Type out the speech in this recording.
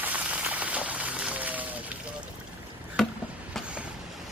우와, 굉장하다.